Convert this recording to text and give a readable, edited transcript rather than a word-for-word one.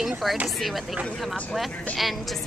Looking forward to see what they can come up with and just